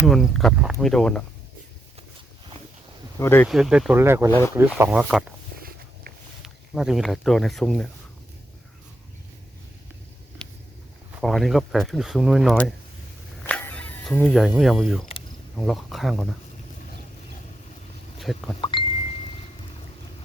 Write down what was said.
ที่มันกัดไม่โดนอ่ะ ก็ได้ตัวแรกไปแล้วตัวที่สองแล้วกัด น่าจะมีหลายตัวในซุ้มเนี่ย ฝานี้ก็แปลกอยู่ซุ้มน้อยๆซุ้มใหญ่ไม่ยอมมาอยู่ลองล็อกข้างๆก่อนนะ เช็คก่อน